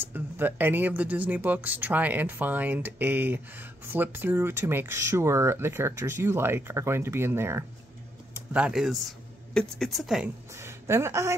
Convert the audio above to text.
Any of the Disney books, try and find a flip through to make sure the characters you like are going to be in there. That is, it's a thing. Then I